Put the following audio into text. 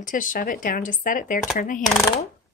To shove it down, just set it there, turn the handle.